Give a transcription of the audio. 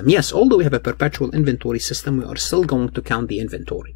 Yes, although we have a perpetual inventory system, we are still going to count the inventory.